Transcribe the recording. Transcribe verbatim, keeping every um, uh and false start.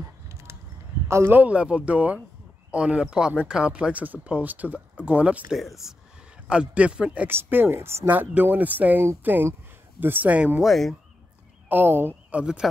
A low-level door on an apartment complex as opposed to the, going upstairs. A different experience, not doing the same thing the same way all of the time.